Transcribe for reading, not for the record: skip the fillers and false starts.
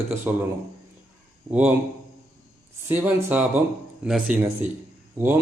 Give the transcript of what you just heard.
சொல்லணும். ஓம் சிவன் சாபம் நசி நசி. ஓம்.